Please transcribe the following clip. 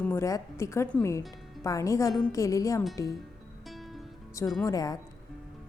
चुरमुऱ्यात तिखट मीठ, पाणी घालून केलेली आमटी. चुरमुऱ्यात.